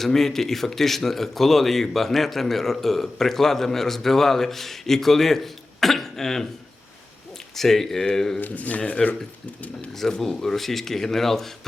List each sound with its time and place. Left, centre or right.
0.0 s speech: centre
7.5 s speech: centre
8.4 s speech: left
10.0 s speech: centre